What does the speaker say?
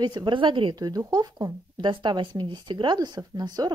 В разогретую духовку до 180 градусов на 40.